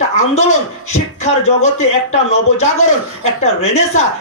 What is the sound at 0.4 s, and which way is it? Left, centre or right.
Speech, centre.